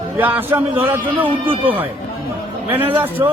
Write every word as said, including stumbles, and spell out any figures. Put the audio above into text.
যে আসামি ধরার জন্য উদ্যত হয় ম্যানেজার সহ।